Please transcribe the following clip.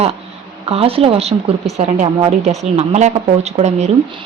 కాసుల వర్షం కురిపిస్తారండి అమ్మవారు. ఇది అసలు నమ్మలేకపోవచ్చు కూడా మీరు.